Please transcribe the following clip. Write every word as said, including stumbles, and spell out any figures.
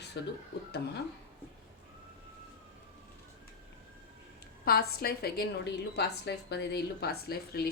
ಉತ್ತಮ. Past life again ನೋಡಿ, ಇಲ್ಲೂ ಪಾಸ್ಟ್ ಲೈಫ್ ಬಂದಿದೆ, ಇಲ್ಲೂ ಪಾಸ್ಟ್ ಲೈಫ್.